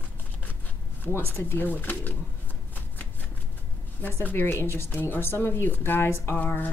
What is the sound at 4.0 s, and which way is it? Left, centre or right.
Speech, left.